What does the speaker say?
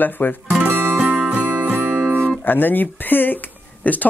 Left with. And then you pick this